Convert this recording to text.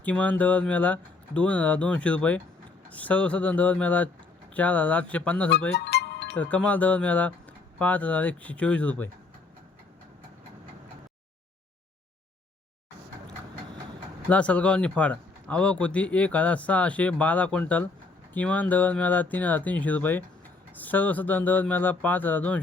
किमान दर मिळाला 2200 रुपये, सर्वसाधारण दर मिळाला 4850 रुपये, तर कमाल दर मिळाला 5124 रुपये. लासलगाव निफाड आवक होती 1612 क्विंटल, किमान दर मिळाला 3300 रुपये, सर्वसाधारण दर मिळाला 5200.